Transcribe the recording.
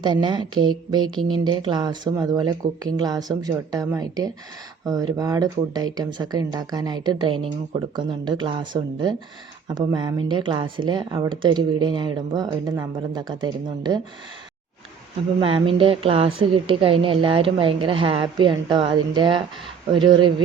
തന്നെ കേക്ക് ബേക്കിങ്ങിന്റെ ക്ലാസ്സും അതുപോലെ കുക്കിംഗ് ക്ലാസ്സും ഷോർട്ട് ടേമായിട്ട് ഒരുപാട് ഫുഡ് ഐറ്റംസൊക്കെ ഉണ്ടാക്കാനായിട്ട് ട്രെയിനിങ് കൊടുക്കുന്നുണ്ട്, ക്ലാസ്സുണ്ട്. അപ്പോൾ മാമിന്റെ ക്ലാസ്സിൽ അവിടുത്തെ ഒരു വീഡിയോ ഞാൻ ഇടുമ്പോൾ അതിന്റെ നമ്പറും ഇതൊക്കെ തരുന്നുണ്ട്. അപ്പോൾ മാമിന്റെ ക്ലാസ് കിട്ടിക്കഴിഞ്ഞ് എല്ലാവരും ഭയങ്കര ഹാപ്പിയാണ് കേട്ടോ. അതിന്റെ ഒരു റിവ്യൂ.